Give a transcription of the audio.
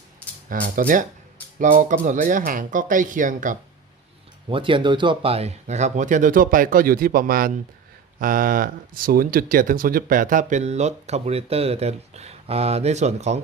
ตอนเนี้ย เรากำหนดระยะห่างก็ใกล้เคียงกับ หัวเทียนโดยทั่วไปนะครับ หัวเทียนโดยทั่วไปก็อยู่ที่ประมาณ 0.7 ถึง 0.8 ถ้าเป็นรถคาร์บูเรเตอร์แต่ ในส่วนของ